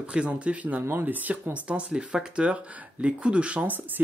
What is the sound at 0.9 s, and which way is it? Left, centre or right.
Speech, right.